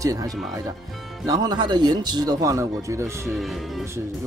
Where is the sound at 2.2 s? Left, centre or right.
Right.